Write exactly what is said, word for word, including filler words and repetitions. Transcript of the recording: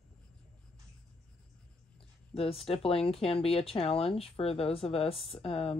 The stippling can be a challenge for those of us um,